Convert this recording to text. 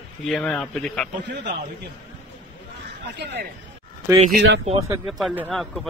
ये मैं यहाँ पे दिखाता हूँ। तो ये चीज़ आप पॉज करके पढ़ लेना, आपको।